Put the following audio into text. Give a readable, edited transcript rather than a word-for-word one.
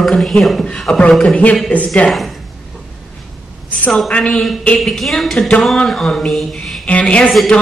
Hip. A broken hip is death. So, I mean, it began to dawn on me, and as it dawned